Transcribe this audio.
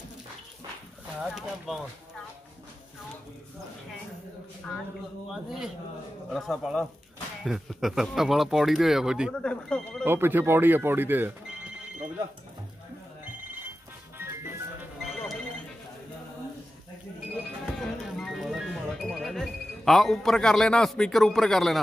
रस्सा पाला। रस्सा पाला पौड़ी ते होया फौजी। वो पीछे पौड़ी है, पौड़ी ते है। आ ऊपर कर लेना, स्पीकर ऊपर कर लेना।